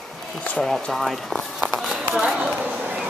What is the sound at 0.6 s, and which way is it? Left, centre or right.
Speech, centre.